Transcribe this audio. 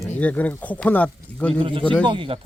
이게 그러니까 코코넛 이거를 찌꺼기 같은.